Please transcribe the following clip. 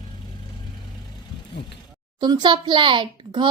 तुमचा फ्लॅट, घर.